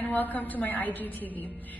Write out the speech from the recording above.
And welcome to my IGTV.